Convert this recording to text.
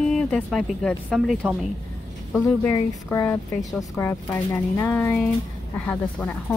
This might be good. Somebody told me. Blueberry scrub, facial scrub, $5.99. I have this one at home.